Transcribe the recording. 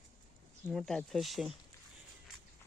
મોટા થશે.